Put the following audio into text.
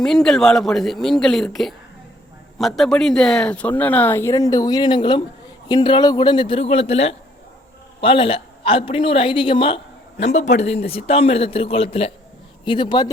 மீன்கள் வாழப்படுது, மீன்கள் இருக்குது. மற்றபடி இந்த சொன்ன நான் இரண்டு உயிரினங்களும் இன்றளவு கூட இந்த திருக்கோலத்தில் வாழலை அப்படின்னு ஒரு ஐதீகமாக நம்பப்படுது இந்த சித்தாமிர்த திருக்கோலத்தில். இது.